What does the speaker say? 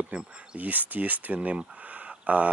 Естественным.